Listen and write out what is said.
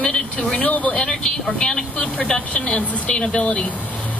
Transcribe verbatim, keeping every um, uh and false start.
Committed to renewable energy, organic food production, and sustainability.